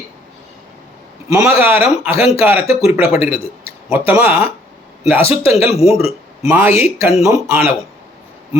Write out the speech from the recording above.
மமகாரம், அகங்காரத்தை குறிப்பிடப்படுகிறது. மொத்தமாக இந்த அசுத்தங்கள் மூன்று: மாயை, கண்மம், ஆணவம்.